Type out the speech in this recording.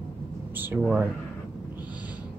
CY.